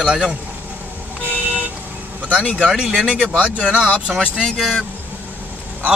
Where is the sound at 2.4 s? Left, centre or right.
Left.